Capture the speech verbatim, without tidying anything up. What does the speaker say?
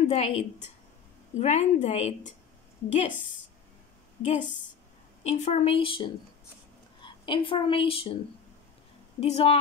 Granddad, granddad, guess, guess, information, information, design.